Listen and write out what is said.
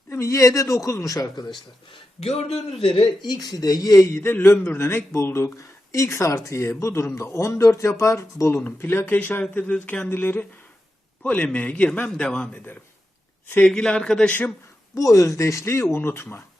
Değil mi? Y de 9'muş arkadaşlar. Gördüğünüz üzere X'i de Y'yi de lömbürdenek bulduk. X artı Y bu durumda 14 yapar. Bolu'nun plaka işaretidir kendileri. Polemiğe girmem, devam ederim. Sevgili arkadaşım, bu özdeşliği unutma.